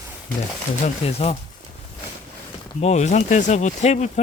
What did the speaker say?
네, 이 상태에서 뭐 테이블.